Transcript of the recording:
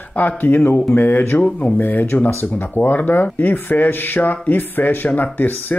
Aqui no médio, na segunda corda, e fecha na terceira.